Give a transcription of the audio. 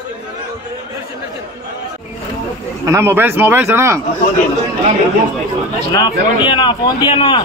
అన్నా మొబైల్స్ అన్నా. నా ఫోన్ తీయనా, ఫోన్ తీయనా.